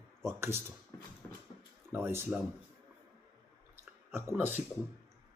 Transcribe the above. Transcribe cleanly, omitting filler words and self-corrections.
Wakristo na Waislamu, hakuna siku.